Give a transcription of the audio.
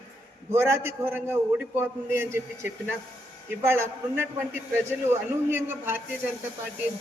ఘోరాతి ఘోరంగా ఓడిపోతుంది అని చెప్పినా ఇవాళ అక్కడున్నటువంటి ప్రజలు అనూహ్యంగా భారతీయ జనతా పార్టీ.